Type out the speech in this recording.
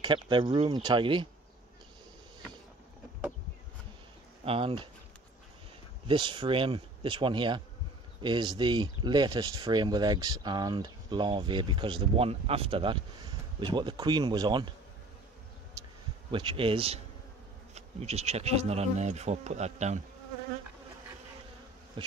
Kept their room tidy. And this frame, this one here, is the latest frame with eggs and larvae, because the one after that was what the queen was on, which is, let me just check she's not on there before I put that down, which